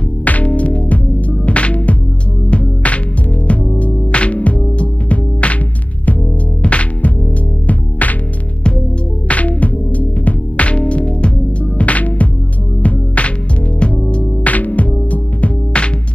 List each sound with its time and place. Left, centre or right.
0.2 s music: left
6.6 s music: left
9.3 s music: left
14.4 s music: left